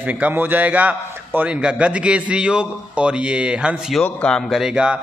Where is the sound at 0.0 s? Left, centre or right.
Right.